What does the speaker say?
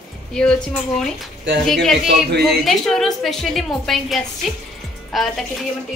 ଇଏ ହେଉଛି ମୋ ଭଉଣୀ, ଯିଏକି ଆଜି ଭୁବନେଶ୍ୱରରୁ ସ୍ପେଶାଲି ମୋ ପାଇଁକି ଆସିଛି। ତାকে ଟିକେ।